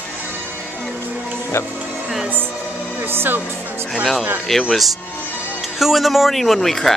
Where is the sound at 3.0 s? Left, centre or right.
Right.